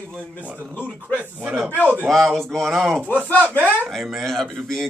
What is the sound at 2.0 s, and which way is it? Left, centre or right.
Speech, centre.